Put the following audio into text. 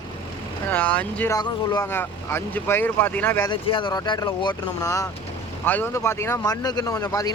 5 ரகம் சொல்லுவாங்க. 5 பயிர் பார்த்தீங்கன்னா விதைச்சி அதை ரொட்டேட்டரில் ஓட்டணும்னா அது வந்து பார்த்தீங்கன்னா மண்ணுக்கு இன்னும் கொஞ்சம் பார்த்தீங்கன்னா.